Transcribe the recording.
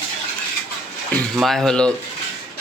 মা হলো।